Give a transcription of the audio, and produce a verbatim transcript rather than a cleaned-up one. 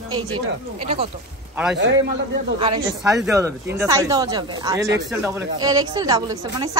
এই যে এটা, এটা কত? আড়াইশো। আড়াইশো। সাইজ দেওয়া যাবে, তিনটা সাইজ দেওয়া যাবে। L X L double X L X L double X L, মানে।